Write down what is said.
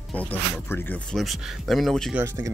Both of them are pretty good flips. Let me know what you guys think in